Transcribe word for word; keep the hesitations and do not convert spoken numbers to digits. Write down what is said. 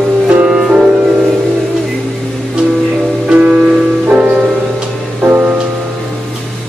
(no speech)